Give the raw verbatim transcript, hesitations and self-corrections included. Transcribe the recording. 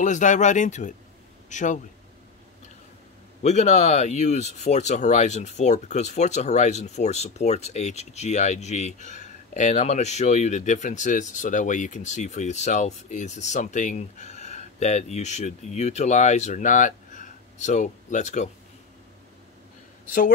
Let's dive right into it, shall we? We're gonna use Forza Horizon four because Forza Horizon four supports H G I G, and I'm gonna show you the differences so that way you can see for yourself, is it something that you should utilize or not. So let's go. So